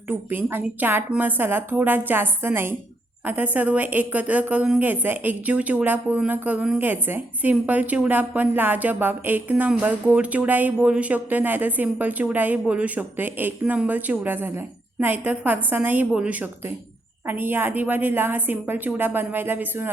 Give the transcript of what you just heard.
2 pinch आणि चाट मसाला थोडा, जास्त नाही. आता सर्व एकत्र करून घ्यायचं आहे. एकजीव चिवडा पूर्ण करून घ्यायचा आहे. सिंपल चिवडा पण लाजवाब, एक नंबर. गोड चिवडाही बोलू शकतोय, नाहीतर सिंपल चिवडाही बोलू शकतोय. एक नंबर चिवडा झाला आहे, नाहीतर फरसाणाही बोलू शकतोय. आणि या दिवाळीला हा सिंपल चिवडा बनवायला विसरू नका.